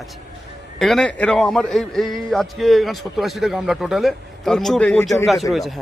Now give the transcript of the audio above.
এখানে এরকম আমার এই আজকে এখানে 70-80টা গামলা টোটালে, তার মধ্যে প্রচুর গাছ রয়েছে।